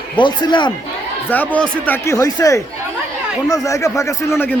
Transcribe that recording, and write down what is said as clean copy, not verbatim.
বলছিলাম যা বলছি তা কি হয়েছে? কোনো জায়গা ফাঁকা ছিল না কিন্তু।